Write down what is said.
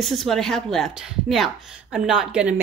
This is what I have left. Now, I'm not going to